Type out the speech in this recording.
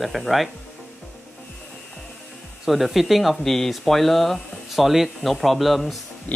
Left and right. So the fitting of the spoiler, solid, no problems.